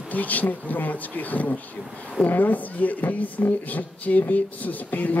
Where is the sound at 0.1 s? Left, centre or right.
Left.